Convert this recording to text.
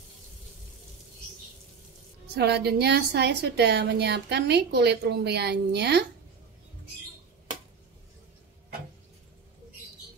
Selanjutnya saya sudah menyiapkan nih kulit lumpianya.